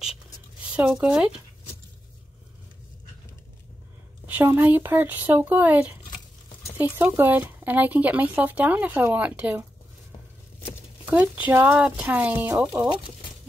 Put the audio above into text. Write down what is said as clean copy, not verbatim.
So good. Show them how you perch. So good. Say so good. And I can get myself down if I want to. Good job, Tiny. Oh, oh.